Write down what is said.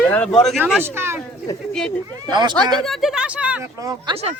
বড় নমস্কার। নমস্কার। আসো আসো।